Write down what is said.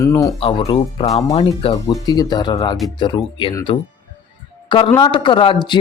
ಅವರು ಪ್ರಾಮಾಣಿಕ ಗುತ್ತಿಗೆದಾರರಾಗಿದ್ದರು ಎಂದು ಕರ್ನಾಟಕ ರಾಜ್ಯ.